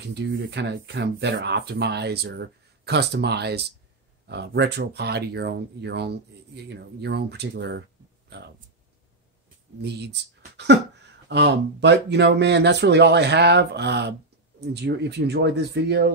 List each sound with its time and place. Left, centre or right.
0.1 s speech: right
9.8 s speech: right
11.2 s speech: right